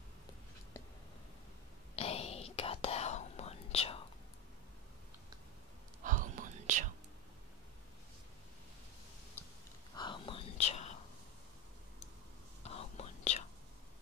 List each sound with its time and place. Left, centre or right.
2.0 s whispering: left
6.0 s whispering: right
9.9 s whispering: centre
12.6 s whispering: left